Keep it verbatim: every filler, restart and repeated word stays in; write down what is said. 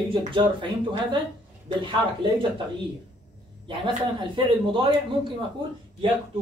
يوجد جر، فهمتم هذا؟ بالحركة لا يوجد تغيير. يعني مثلا الفعل المضارع ممكن أقول يكتب.